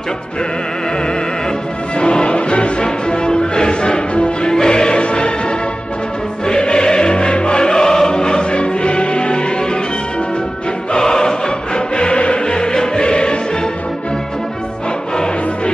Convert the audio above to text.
Ответ. Все выше, выше и выше, стремительный полет наших птиц, и в каждом пропеллере дышит спокойствие.